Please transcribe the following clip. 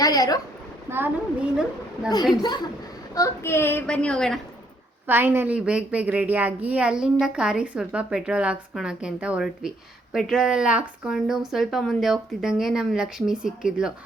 ಯಾರ್ಯಾರು? ನಾನು, ನೀನು, ನನ್ನ ಫ್ರೆಂಡ್ಸ್. ಓಕೆ, ಬನ್ನಿ ಹೋಗೋಣ. ಫೈನಲಿ ಬೇಗ ಬೇಗ ರೆಡಿಯಾಗಿ ಅಲ್ಲಿಂದ ಕಾರಿಗೆ ಸ್ವಲ್ಪ ಪೆಟ್ರೋಲ್ ಹಾಕ್ಸ್ಕೊಳಕ್ಕೆ ಅಂತ ಹೊರಟ್ವಿ. ಪೆಟ್ರೋಲೆಲ್ಲ ಹಾಕ್ಸ್ಕೊಂಡು ಸ್ವಲ್ಪ ಮುಂದೆ ಹೋಗ್ತಿದ್ದಂಗೆ ನಮ್ಮ ಲಕ್ಷ್ಮಿ ಸಿಕ್ಕಿದ್ಲು.